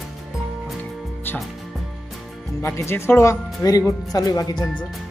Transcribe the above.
Okay, छान. आणि बाकीचे सोडवा. व्हेरी गुड, चालू आहे बाकीच्यांचं.